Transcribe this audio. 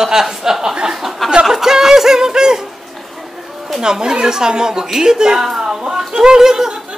Nggak percaya saya makanya. Kok namanya bisa sama begitu ya? Sama. Tuh lihat tuh.